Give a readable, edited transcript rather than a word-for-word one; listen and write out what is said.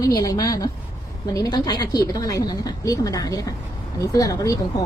ไม่มีอะไรมากเนาะ วันนี้ไม่ต้องใช้อาชีพไม่ต้องอะไรทั้งนั้นนะคะรีดธรรมดานี่แหละค่ะอันนี้เสื้อเราก็รีดตรงคอ